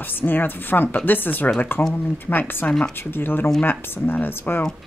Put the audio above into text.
Near the front, but this is really cool. I mean, you can make so much with your little maps and that as well.